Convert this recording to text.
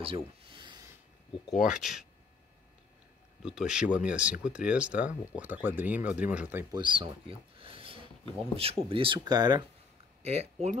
Fazer o corte do Toshiba 6513, tá? Vou cortar com a Dremel, a Dremel já está em posição aqui. E vamos descobrir se o cara é ou não.